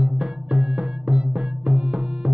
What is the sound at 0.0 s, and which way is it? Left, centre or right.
Music, right.